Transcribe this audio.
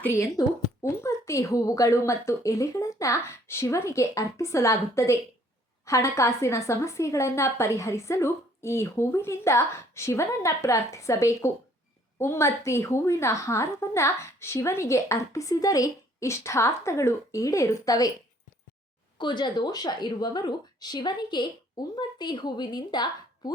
ಎಂದು ಉಮ್ಮತ್ತಿ ಹೂವುಗಳು ಮತ್ತು ಎಲೆಗಳನ್ನು ಶಿವನಿಗೆ ಅರ್ಪಿಸಲಾಗುತ್ತದೆ. ಹಣಕಾಸಿನ ಸಮಸ್ಯೆಗಳನ್ನು ಪರಿಹರಿಸಲು ಈ ಹೂವಿನಿಂದ ಶಿವನನ್ನ ಪ್ರಾರ್ಥಿಸಬೇಕು. ಉಮ್ಮತ್ತಿ ಹೂವಿನ ಹಾರವನ್ನು ಶಿವನಿಗೆ ಅರ್ಪಿಸಿದರೆ ಇಷ್ಟಾರ್ಥಗಳು ಈಡೇರುತ್ತವೆ. ಕುಜದೋಷ ಇರುವವರು ಶಿವನಿಗೆ ಉಮ್ಮತ್ತಿ ಹೂವಿನಿಂದ.